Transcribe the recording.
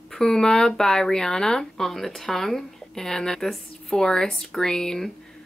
Puma by Rihanna on the tongue, and then this forest green.